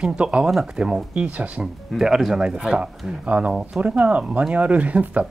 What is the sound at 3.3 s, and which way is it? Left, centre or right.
Speech, right.